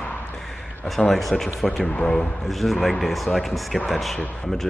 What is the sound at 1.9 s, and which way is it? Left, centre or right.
Speech, left.